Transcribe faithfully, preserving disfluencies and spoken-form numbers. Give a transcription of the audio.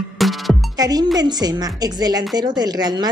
Karim Benzema, exdelantero del Real Madrid,